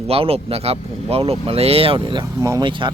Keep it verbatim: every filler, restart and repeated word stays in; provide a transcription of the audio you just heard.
เว้าหลบนะครับ หุงเว้าหลบมาแล้วเดี๋ยวนะมองไม่ชัด